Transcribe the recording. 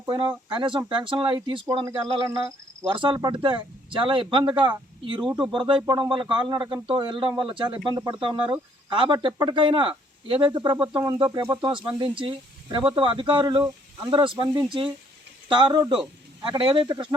పోయినా కనీసం పెన్షన్లు అవి తీసుకోవడానికి వెళ్ళాలన్నా వర్షాలు పడితే చాలా ఇబ్బందిగా ఈ రూటు బురదైపోవడం వల్ల కాలినడకతో వెళ్ళడం వల్ల చాలా ఇబ్బంది పడుతూ ఉన్నారు. కాబట్టి ఎప్పటికైనా ఏదైతే ప్రభుత్వం ఉందో ప్రభుత్వం స్పందించి, ప్రభుత్వ అధికారులు అందరూ స్పందించి తార్ రోడ్డు అక్కడ ఏదైతే కృష్ణ.